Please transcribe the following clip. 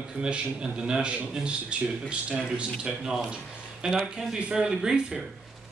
Commission and the National Institute of Standards and Technology. And I can be fairly brief here.